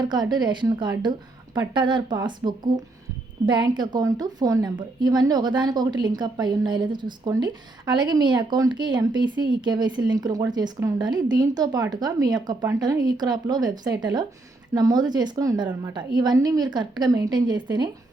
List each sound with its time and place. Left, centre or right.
0.0 s speech: centre